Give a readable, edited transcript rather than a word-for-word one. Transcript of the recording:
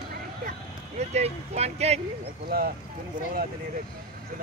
One kick.